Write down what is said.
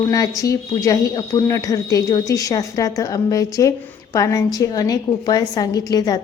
हवनाची पूजाही अपूर्ण ठरते. ज्योतिषशास्त्रात आंब्याचे पानांचे अनेक उपाय सांगितले जातात.